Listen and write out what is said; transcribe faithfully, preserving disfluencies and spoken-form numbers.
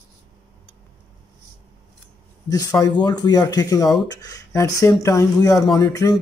This five volt we are taking out. At same time we are monitoring.